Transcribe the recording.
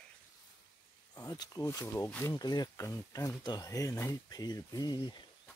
आज कुछ व्लॉगिंग के लिए कंटेंट तो है नहीं, फिर भी।